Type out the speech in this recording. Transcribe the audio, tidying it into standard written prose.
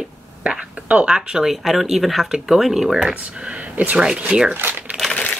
Back. Oh, actually, I don't even have to go anywhere. It's right here.